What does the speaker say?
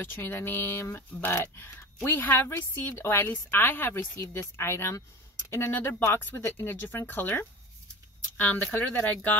Butchering the name, but we have received, or at least I have received this item in another box with it in a different color. The color that I got.